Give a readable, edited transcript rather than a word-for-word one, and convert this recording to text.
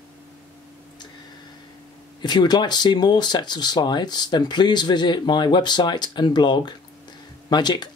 If you would like to see more sets of slides, then please visit my website and blog,